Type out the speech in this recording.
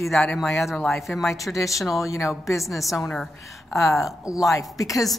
Do that in my other life, in my traditional, business owner life, because